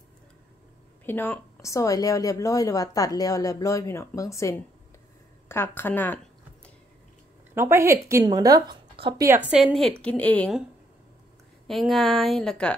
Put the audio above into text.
ພີ່ນ້ອງ ຊອຍແລ້ວລຽບຮ້ອຍ ຫຼືວ່າຕັດແລ້ວລຽບຮ້ອຍພີ່ນ້ອງ ເບິ່ງເສັ້ນ ຄັກຂະໜາດ. ລອງໄປເຮັດກິນເບິ່ງເດີ ເຂົ້າປຽກເສັ້ນເຮັດກິນເອງ ງ່າຍໆ ແລ້ວກະ